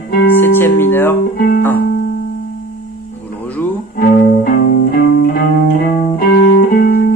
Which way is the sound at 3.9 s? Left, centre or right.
Left.